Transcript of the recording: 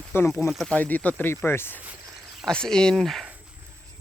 Ito, nung pumunta tayo dito, trippers. As in,